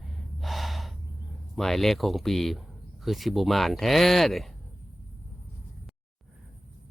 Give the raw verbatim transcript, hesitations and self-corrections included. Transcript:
หมายเลขของปีคือชิบุมานแท้เลย.